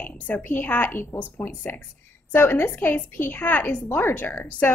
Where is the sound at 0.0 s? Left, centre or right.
Left.